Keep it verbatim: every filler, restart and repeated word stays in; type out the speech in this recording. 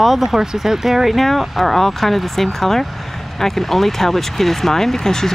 All the horses out there right now are all kind of the same color. I can only tell which kid is mine because she's